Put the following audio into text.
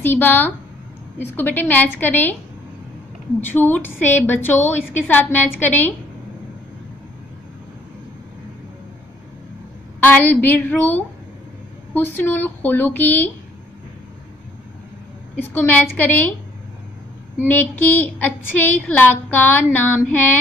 हसीबा, इसको बेटे मैच करें। झूठ से बचो, इसके साथ मैच करें। अल बिर्रू हुस्नुल खुलुकी, इसको मैच करें। नेकी अच्छे इखलाक का नाम है।